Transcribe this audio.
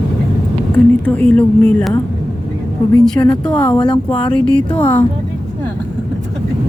Ganito ilog nila. Probinsya na to ah. Walang quarry dito ah. Nga.